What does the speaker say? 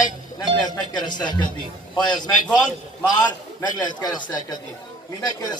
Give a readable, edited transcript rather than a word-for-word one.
Nem lehet megkeresztelkedni. Ha ez megvan, már meg lehet keresztelkedni. Mi megkeresztelkedni.